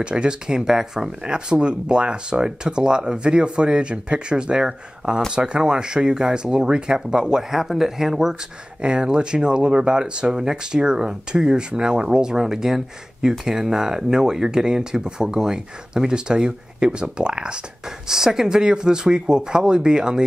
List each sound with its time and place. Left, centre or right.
0.0 s speech: right
8.8 s speech: right
17.8 s speech: centre